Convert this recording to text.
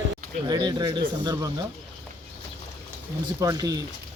Friday dry day సందర్భంగా municipality.